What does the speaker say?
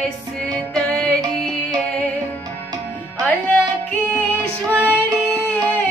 तरिये अलकेश्वरी।